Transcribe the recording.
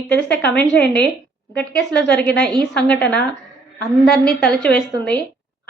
మీకు తెలిస్తే కమెంట్ చేయండి. ఘట్కేసర్లో జరిగిన ఈ సంఘటన అందరినీ తలచివేస్తుంది.